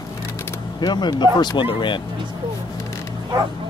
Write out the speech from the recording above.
Him and the first one that ran. He's cool.